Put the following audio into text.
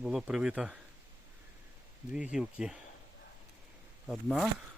Було привито дві гілки. Одна.